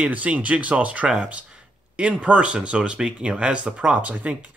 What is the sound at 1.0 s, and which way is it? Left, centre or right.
Speech, right.